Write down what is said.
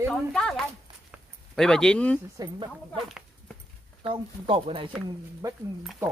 Đi bà Chín. Con cột cái này xanh bách cột.